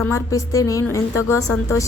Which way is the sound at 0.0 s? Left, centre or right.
Centre.